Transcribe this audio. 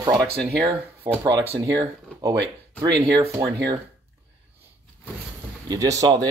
Products in here, 4 products in here. Oh wait, 3 in here, 4 in here. You just saw this.